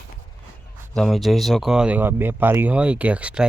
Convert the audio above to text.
તમે જોઈ શકો એવા બે પારી હોય કે એક્સ્ટ્રા.